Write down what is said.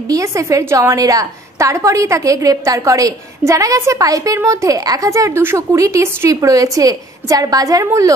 BSF এর জওয়ানেরা। তারপরেই তাকে গ্রেপ্তার করে। জানা গেছে, পাইপের মধ্যে 1220টি স্ট্রিপ রয়েছে, যার বাজার মূল্য